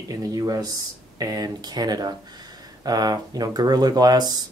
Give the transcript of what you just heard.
In the US and Canada. You know, Gorilla Glass.